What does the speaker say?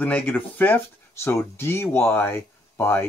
The negative fifth, so dy by